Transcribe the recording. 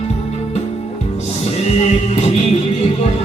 슬피고.